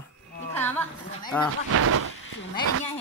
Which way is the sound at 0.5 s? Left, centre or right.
Centre.